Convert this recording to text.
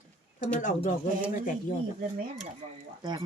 ถ้ามันออกดอกแล้วมันไม่แตกยอด รีบเลยแม่นละบ่ว่า แตก